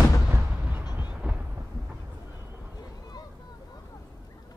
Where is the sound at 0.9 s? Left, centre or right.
Centre.